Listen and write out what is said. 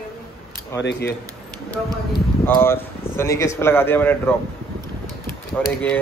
और एक ये, और सनी के इस पे लगा दिया मैंने ड्रॉप, और एक ये।